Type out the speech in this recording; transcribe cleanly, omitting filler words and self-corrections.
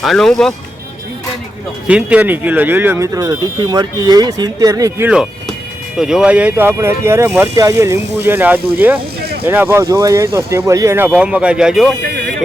આનો શું ભાવ? 70ની કિલો. જોઈ લો મિત્રો, તો તીખી મરચી છે એ 70ની કિલો. તો જોવા જઈએ તો આપણે અત્યારે મરચાં છે, લીંબુ છે ને આદુ છે, એના ભાવ જોવા જઈએ તો સ્ટેબલ છે. એના ભાવમાં કાંઈ જાજો.